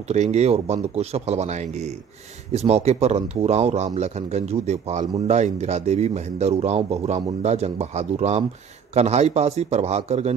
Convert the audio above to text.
उतरेंगे और बंद को सफल बनाएंगे। इस मौके पर रंथू राव, राम लखन गंझू, देवपाल मुंडा, इंदिरा देवी, महेंद्र उरांव, बहुरा मुंडा, जंग बहादुर राम, कन्हाई पासी, प्रभाकर।